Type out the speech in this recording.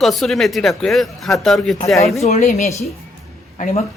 कसुरी मेथी टाकूया, हातावर घेतली आहे. हातावर चोळले मी अशी आणि मग.